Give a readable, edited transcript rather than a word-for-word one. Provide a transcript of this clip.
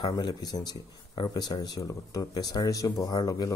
Thermal efficiency আৰু pressure ৰেচিঅ'ৰ লগত। তো প্ৰেছাৰ ৰেচিঅ' বঢ়াৰ লগে লগে।